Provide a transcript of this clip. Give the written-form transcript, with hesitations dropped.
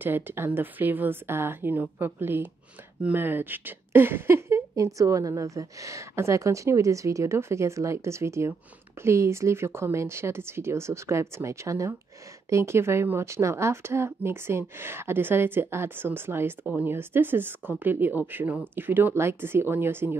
and the flavors are, you know, properly merged into one another. As I continue with this video, don't forget to like this video. Please leave your comment, share this video, subscribe to my channel. Thank you very much. Now, after mixing, I decided to add some sliced onions. This is completely optional. If you don't like to see onions in your